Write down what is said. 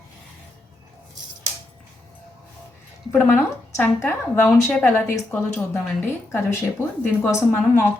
ఇప్పుడు మనం చంక రౌండ్ షేప్ ఎలా తీసుకోవాలో చూద్దామండి. కర్వ్ షేపు దీనికోసం మనం మార్క్